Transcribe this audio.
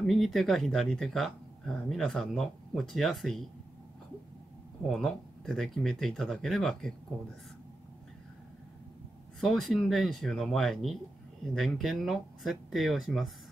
右手か左手か、皆さんの持ちやすい方の手で決めていただければ結構です。送信練習の前に電源の設定をします。